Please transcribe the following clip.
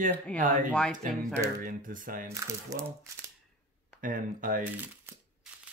Yeah, I why things are am very into science as well, and I